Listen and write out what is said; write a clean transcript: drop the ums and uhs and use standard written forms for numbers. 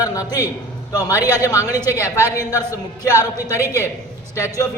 નથી. તો અમારી આજે માંગણી છે કે એફઆઈઆરની અંદર મુખ્ય આરોપી તરીકે સ્ટેચ્યુ ઓફ